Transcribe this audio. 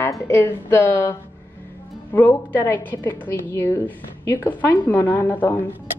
That is the rope that I typically use. You could find them on Amazon.